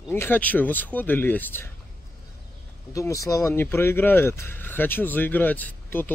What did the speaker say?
Не хочу в исходы лезть. Думаю, Слован не проиграет. Хочу заиграть тотал.